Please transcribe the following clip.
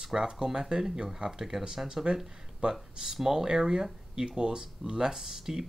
Graphical method, you'll have to get a sense of it, but small area equals less steep.